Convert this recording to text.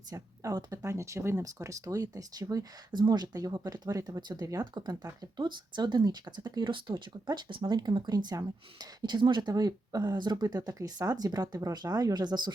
А от питання, чи ви ним скористуєтесь, чи ви зможете його перетворити в оцю дев'ятку пентаклів. Тут це одиничка, це такий росточок, от бачите, з маленькими корінцями. І чи зможете ви зробити такий сад, зібрати врожай, уже засушити.